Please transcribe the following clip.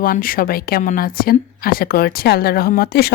সবাই কেমন আছেন? আশা করছি আল্লাহর রহমতে।